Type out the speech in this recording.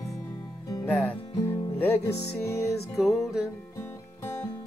That legacy is golden.